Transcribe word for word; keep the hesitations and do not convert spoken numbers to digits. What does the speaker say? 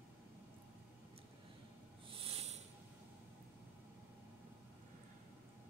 (no speech)